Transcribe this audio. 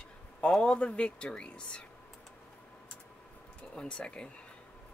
All the victories. One second.